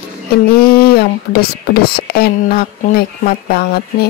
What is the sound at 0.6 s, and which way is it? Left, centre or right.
Speech, left.